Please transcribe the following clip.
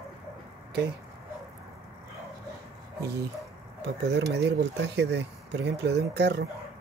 Ok. Y para poder medir voltaje de, por ejemplo, de un carro.